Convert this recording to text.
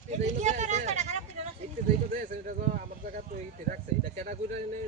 এটা তো আমার জায়গা তো ইতে রাখছে, এটা কেডা কইরা এনে।